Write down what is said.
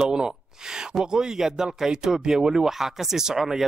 Downo. Waqooyiga dalka Itoobiya weli waxaa kasii soconaya.